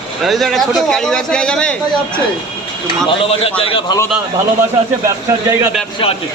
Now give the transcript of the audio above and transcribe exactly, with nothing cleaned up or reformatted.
রাজুদা, একটা ছোট carry bag দেওয়া যাবে? যাচ্ছে। ভালোবাসার জায়গা ভালো, ভালোবাসা আছে, ব্যবসার জায়গা ব্যবসা আছে।